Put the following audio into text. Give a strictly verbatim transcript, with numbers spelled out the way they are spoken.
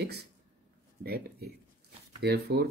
Six det A. Therefore.